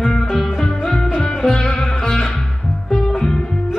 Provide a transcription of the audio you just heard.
(no speech)